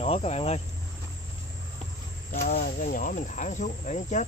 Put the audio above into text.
Nhỏ các bạn ơi. Đó, cái nhỏ mình thả nó xuống để nó chết.